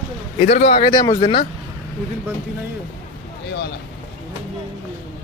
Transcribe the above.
इधर तो आ गए थे हम उस दिन ना, उस दिन बनती नहीं है ये वाला।